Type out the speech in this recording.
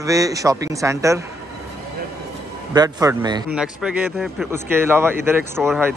वे shopping centre Bradford में हम next पे गए थे। फिर उसके अलावा इधर एक स्टोर है।